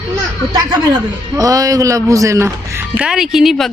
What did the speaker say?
টাকা বের হবে। ও এগুলা বুঝে না। গাড়ি কিনিবা।